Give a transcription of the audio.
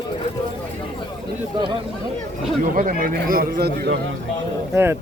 Yok adam elimin altında. Evet.